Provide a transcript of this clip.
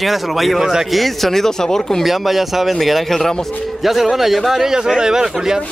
Señora se lo va a llevar. Pues aquí, Sonido Sabor Cumbiamba, ya saben, Miguel Ángel Ramos. Ya se lo van a llevar, ¿eh? Ya se van a llevar a Julián.